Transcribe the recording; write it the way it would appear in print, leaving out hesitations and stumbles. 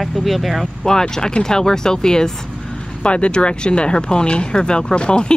The wheelbarrow. Watch, I can tell where Sophie is by the direction that her pony, her Velcro pony